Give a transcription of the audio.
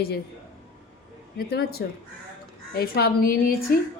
এই যে দেখতে পাচ্ছ, এই সব নিয়ে নিয়েছি।